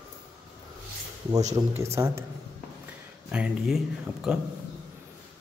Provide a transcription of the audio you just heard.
Washroom के साथ। And ये आपका।